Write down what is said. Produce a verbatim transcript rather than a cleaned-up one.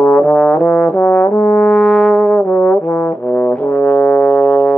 (no speech)